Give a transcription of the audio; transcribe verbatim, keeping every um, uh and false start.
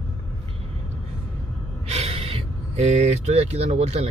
Eh, estoy aquí dando vuelta en la